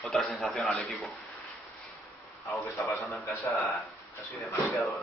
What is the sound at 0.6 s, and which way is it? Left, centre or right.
Speech, centre.